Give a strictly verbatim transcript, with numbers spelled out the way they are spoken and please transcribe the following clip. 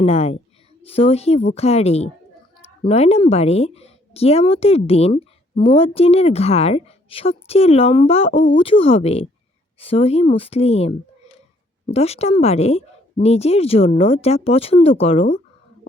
বানায়। সহিহ বুখারী। নয় নম্বরে, কিয়ামতের দিন মুয়াজ্জিনের ঘাড় সবচেয়ে লম্বা ও উঁচু হবে। সহিহ মুসলিম। দশ নম্বরে, নিজের জন্য যা পছন্দ করো।